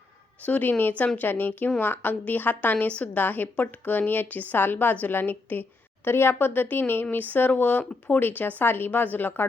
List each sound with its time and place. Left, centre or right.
0.4 s a woman's voice: left
6.1 s a woman's voice: left